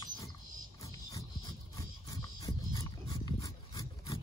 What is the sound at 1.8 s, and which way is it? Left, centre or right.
Dog, centre.